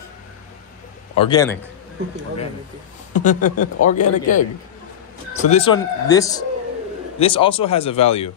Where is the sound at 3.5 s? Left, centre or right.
Left.